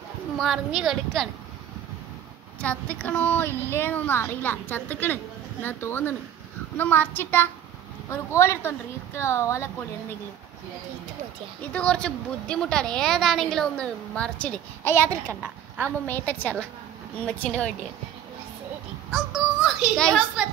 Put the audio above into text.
മറിഞ്ഞ് കിടക്കാണ്. ചത്തിക്കണോ ഇല്ലേന്നൊന്നും അറിയില്ല. ചത്തിക്കണ് എന്നാ തോന്നണ്. ഒന്ന് മറിച്ചിട്ടാ ഒരു കോലെടുത്തോണ്ട് ഓലക്കോലി എന്തെങ്കിലും. ഇത് കുറച്ച് ബുദ്ധിമുട്ടാണ്. ഏതാണെങ്കിലും ഒന്ന് മറിച്ചിട്. യാത്രക്കണ്ട ആകുമ്പോ മേത്തടിച്ചല്ല ഉമ്മച്ചിന്റെ വണ്ടിയാണ്.